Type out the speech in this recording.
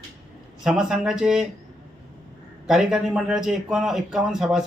समाज संघाचे कार्यकारिणी मंडळाचे 51 51 सभासद.